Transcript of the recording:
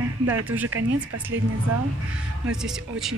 Да, это уже конец, последний зал. Но здесь очень